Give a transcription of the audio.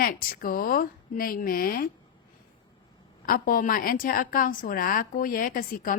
Next ကိုနှိပ်မယ်အပေါ်မှာ enter account ဆိုတာကိုယ့်ရဲ့ကစီကော။